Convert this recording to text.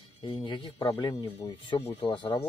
И никаких проблем не будет. Все будет у вас работать.